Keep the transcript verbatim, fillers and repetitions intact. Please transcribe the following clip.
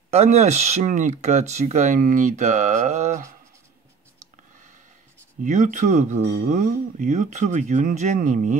안녕하십니까, 지가입니다. 유튜브 유튜브 윤재님이.